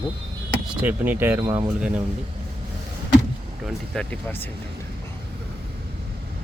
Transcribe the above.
Stepney tyre మామూలుగానే ఉంది, 20-30% ఉంటుంది.